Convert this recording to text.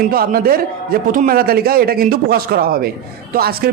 কিন্তু আপনাদের যে প্রথম মেধা তালিকা এটা কিন্তু প্রকাশ করা হবে। তো আজকের।